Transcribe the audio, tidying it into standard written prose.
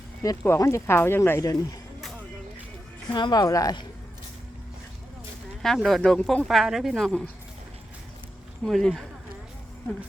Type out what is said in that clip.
เห็ดปวกมันจะขาวจังไดเดี๋ยวนี้ หาเบาหลาย ห้ามโดดดงพงปลาเด้อพี่น้อง มื้อนี้